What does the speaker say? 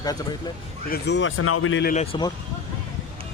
बघितलं, तिथे झू असं नाव बी लिहिलेलं आहे समोर.